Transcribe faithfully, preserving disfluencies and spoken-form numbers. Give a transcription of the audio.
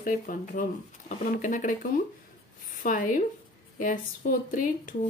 பண்ணுறோம். அப்போ நமக்கு என்ன கிடைக்கும்? Five S O three two.